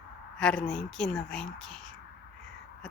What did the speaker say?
Гарненький, новенький.